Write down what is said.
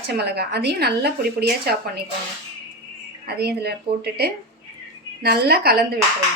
பச்சை மிளகாய் அதையும் நல்லா பொடி பொடியாக சாப் பண்ணிக்கோங்க. அதையும் இதில் போட்டுட்டு நல்லா கலந்து விட்டுருங்க.